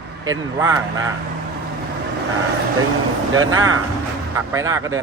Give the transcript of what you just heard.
N ว่างนะ ดึงเดินหน้าผลักไปหน้าก็เดิน